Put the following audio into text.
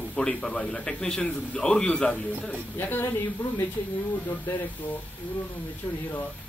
ಕೊಡಿ, ಪರವಾಗಿಲ್ಲ, ಟೆಕ್ನಿಷಿಯನ್ಸ್ ಅವ್ರಿಗೆ ಯೂಸ್ ಆಗಲಿ ಅಂತ. ಯಾಕಂದ್ರೆ ನೀವಿಬ್ರು ನೀವು ದೊಡ್ಡ ಡೈರೆಕ್ಟ್ರು, ಇವರು ಮೆಚೂರ್ಡ್ ಹೀರೋ.